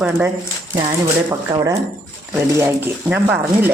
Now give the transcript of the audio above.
വേണ്ടേ, ഞാനിവിടെ പക്കവട റെഡിയാക്കി. ഞാൻ പറഞ്ഞില്ലേ.